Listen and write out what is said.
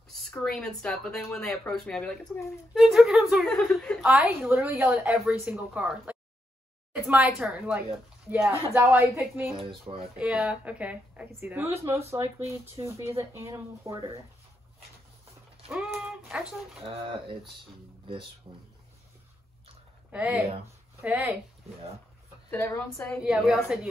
Scream and stuff, but then when they approach me, I'd be like, it's okay. It's okay, I'm sorry. I literally yell at every single car. Like, it's my turn. Like, yeah. Is that why you picked me? That is why I picked you. Yeah, okay. I can see that. Who is most likely to be the animal hoarder? Actually. It's this one. Hey. Yeah. Hey. Yeah. Did everyone say? Yeah, we all said you.